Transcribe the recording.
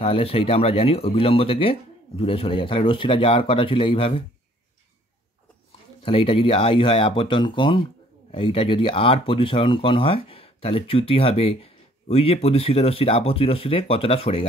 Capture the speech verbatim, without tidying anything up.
তাহলে সেইটা আমরা জানি অভিলম্ব থেকে দূরে সরে যায়। তাহলে রশ্মিটা যাওয়ার কথা ছিল এইভাবে। তাহলে এইটা যদি আই হয় আপতন কোণ, এইটা যদি আর প্রতিসরণ কোণ হয়, তাহলে চ্যুতি হবে ওই যে প্রতিসৃত রশ্মির আপতিত রশ্মিতে কতটা সরে গেল।